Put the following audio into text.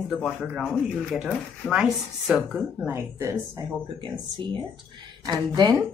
The bottle round, you'll get a nice circle like this. I hope you can see it. And then